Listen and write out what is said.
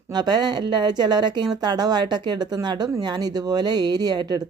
അപ്പോൾ ചിലരൊക്കെ ഇങ്ങനെ തടവായിട്ടൊക്കെ എടുത്ത് നടും. ഞാൻ ഇതുപോലെ ഏരിയ ആയിട്ട് എടുത്ത്.